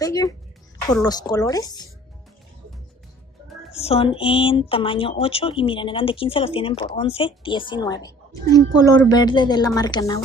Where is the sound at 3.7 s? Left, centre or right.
Centre.